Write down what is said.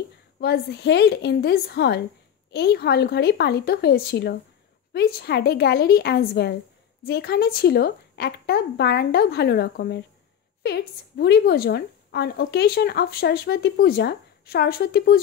Was held in this hall, এই হল ঘরেই পালিত হয়েছিল। Which had a gallery as well, যেখানে ছিল একটা বারান্দাও ভালো রকমের। ফিস্টস, ভুরিভোজন, on occasion of Saraswati Puja, Saraswati Puja.